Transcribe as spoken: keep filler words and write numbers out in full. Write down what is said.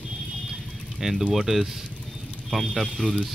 And the water is pumped up through this.